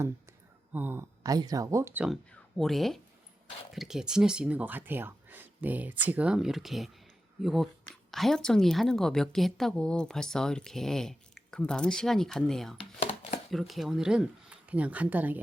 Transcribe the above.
아이들하고 좀 오래 그렇게 지낼 수 있는 것 같아요. 네, 지금 이렇게 이거 하엽 정리하는 거 몇 개 했다고 벌써 이렇게 금방 시간이 갔네요. 이렇게 오늘은 그냥 간단하게.